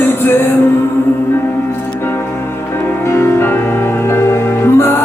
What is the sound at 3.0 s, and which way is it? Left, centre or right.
Music, left.